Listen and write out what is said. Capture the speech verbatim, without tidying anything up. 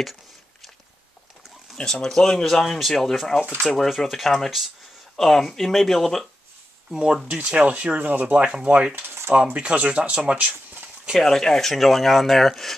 And some of the clothing design, you see all the different outfits they wear throughout the comics. Um, it may be a little bit more detail here, even though they're black and white, um, because there's not so much chaotic action going on there.